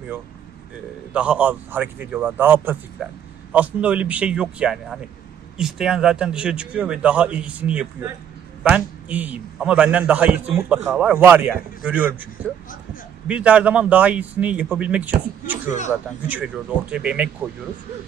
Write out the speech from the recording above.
Daha az hareket ediyorlar, daha pasifler. Aslında öyle bir şey yok yani. Hani isteyen zaten dışarı çıkıyor ve daha iyisini yapıyor. Ben iyiyim ama benden daha iyisi mutlaka var. Var yani. Görüyorum çünkü. Biz de her zaman daha iyisini yapabilmek için çıkıyoruz zaten. Güç veriyoruz, ortaya bir emek koyuyoruz.